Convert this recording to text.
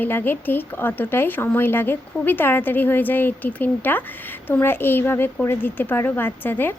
লাগে ঠিক অতটাই সময় লাগে, খুবই তাড়াতাড়ি হয়ে যায় এই টিফিনটা। তোমরা এইভাবে করে দিতে পারো বাচ্চাদের।